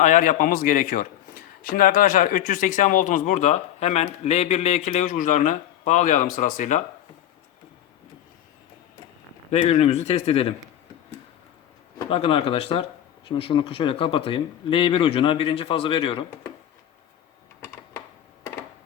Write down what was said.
Ayar yapmamız gerekiyor. Şimdi arkadaşlar, 380 voltumuz burada. Hemen L1, L2, L3 uçlarını bağlayalım sırasıyla. Ve ürünümüzü test edelim. Bakın arkadaşlar. Şimdi şunu şöyle kapatayım. L1 ucuna birinci fazı veriyorum.